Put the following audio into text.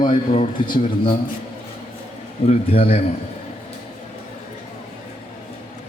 പ്രവർത്തിച്ചു വരുന്ന ഒരു വിദ്യാലയമാണ്.